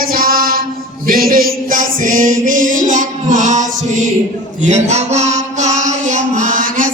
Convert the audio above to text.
వివిక్త సేవీ లఘ్వాసి యథవాకాయ.